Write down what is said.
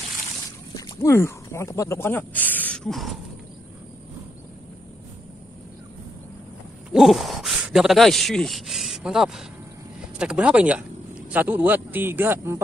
Wih, mantap banget makannya. Dapat guys. Wih, mantap. Strike berapa ini ya? 1, 2, 3, 4.